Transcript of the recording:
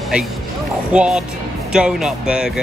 A quad donut burger.